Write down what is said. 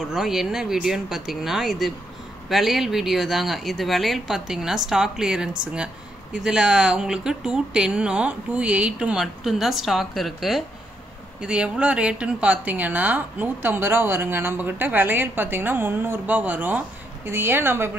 போடுறோம். என்ன வீடியோன்னு பார்த்தீங்கன்னா, இது வளையல் வீடியோ தாங்க. இது வளையல் பார்த்தீங்கன்னா ஸ்டாக் கிளியரன்ஸுங்க. இதில் உங்களுக்கு 210-உம் 28-உம் மட்டும்தான் ஸ்டாக் இருக்குது. இது எவ்வளோ ரேட்டுன்னு பார்த்தீங்கன்னா 150 ரூபா வருங்க. நம்மக்கிட்ட வளையல் பார்த்தீங்கன்னா 300 ரூபா வரும். இது ஏன் நம்ம இப்படி